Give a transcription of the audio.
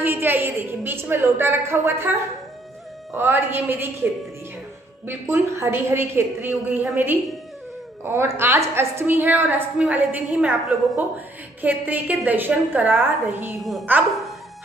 ही जाइए, देखिए बीच में लोटा रखा हुआ था और ये मेरी खेतरी है, बिल्कुल हरी हरी खेतरी हो गई है मेरी। और आज अष्टमी है और अष्टमी वाले दिन ही मैं आप लोगों को खेतरी के दर्शन करा रही हूँ। अब